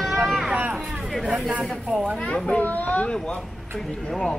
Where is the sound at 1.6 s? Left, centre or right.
Centre.